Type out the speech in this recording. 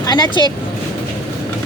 Ana check.